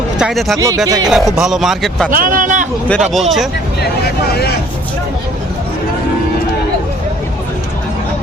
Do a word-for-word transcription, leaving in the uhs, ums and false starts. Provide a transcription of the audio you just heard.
চাহিদা থাকলেও বেচা কিনা খুব ভালো মার্কেট পাচ্ছে না, তো এটা বলছে।